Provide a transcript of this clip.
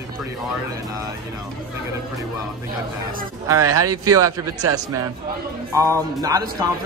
Pretty hard, and you know, I think I did pretty well. I think I passed. All right, how do you feel after the test, man? Not as confident.